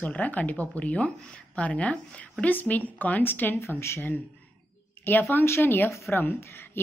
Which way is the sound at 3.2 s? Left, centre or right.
Left.